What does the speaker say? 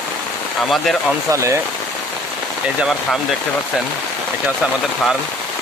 আমাদের অঞ্চলে এই যে আমার ফার্ম দেখতে পাচ্ছেন, এটা হচ্ছে আমাদের ফার্ম।